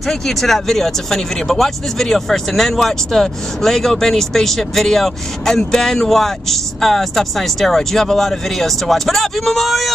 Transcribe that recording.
Take you to that video. It's a funny video, but watch this video first and then watch the Lego Benny spaceship video and then watch Stop Sign Steroids. You have a lot of videos to watch, but happy Memorial